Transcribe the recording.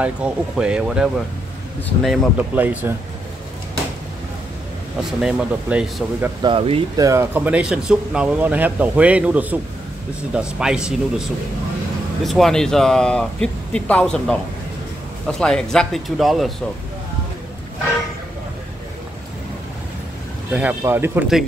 I call Úc Huế, whatever. This is the name of the place. That's the name of the place. So we eat the combination soup. Now we're gonna have the Huế noodle soup. This is the spicy noodle soup. This one is 50,000 dong. That's like exactly $2. So they have different things.